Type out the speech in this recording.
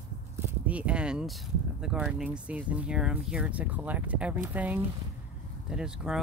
The end of the gardening season here. I'm here to collect everything that is grown.